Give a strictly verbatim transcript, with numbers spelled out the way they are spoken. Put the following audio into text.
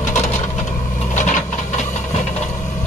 (no speech)